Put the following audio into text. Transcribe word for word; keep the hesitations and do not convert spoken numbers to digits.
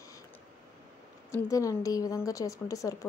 అంతేనండి, ఈ విధంగా చేసుకుంటే సరిపోతుంది.